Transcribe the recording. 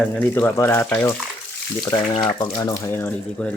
Nandito pa pala tayo. Hindi pa tayo nakapag ano, ayan, naliligo na.